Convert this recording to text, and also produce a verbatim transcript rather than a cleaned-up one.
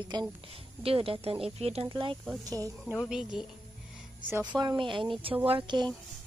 You can do that one. If you don't like, okay, no biggie. So for me, I need to working.